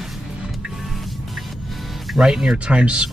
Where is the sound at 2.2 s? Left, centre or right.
Right.